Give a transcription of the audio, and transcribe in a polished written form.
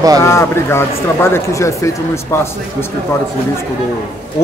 Ah, obrigado. Esse trabalho aqui já é feito no espaço do escritório político do